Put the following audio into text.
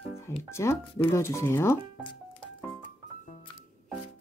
살짝 눌러주세요.